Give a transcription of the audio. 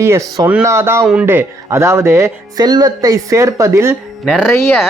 சொன்னாதான் உண்டு. அதாவது செல்வத்தை சேர்ப்பதில் நிறைய